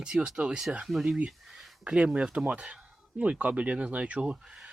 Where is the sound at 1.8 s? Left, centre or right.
Right.